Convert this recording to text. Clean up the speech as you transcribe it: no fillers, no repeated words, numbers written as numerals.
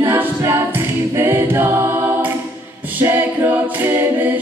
Nasz prawdziwy dom, przekroczymy.